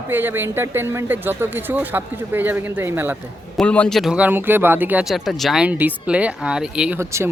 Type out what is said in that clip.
পেয়ে যাবে এন্টারটেনমেন্টের যত কিছু সব কিছু পেয়ে যাবে কিন্তু এই মেলাতে। মূল মঞ্চে ঢোকার মুখে বাঁদিকে আছে একটা জায়ান্ট ডিসপ্লে, আর এই হচ্ছে।